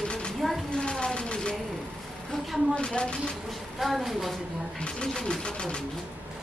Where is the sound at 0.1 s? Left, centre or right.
Left.